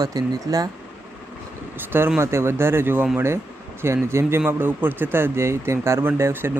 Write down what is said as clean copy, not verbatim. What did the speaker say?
નીચલા સ્તરમાં તે વધારે જોવા મળે છે અને જેમ જેમ આપણે ઉપર જતા જઈએ તેમ કાર્બન ડાયોક્સાઇડનું.